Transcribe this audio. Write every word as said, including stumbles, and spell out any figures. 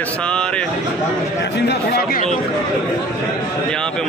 सारे सब लोग यहाँ पे।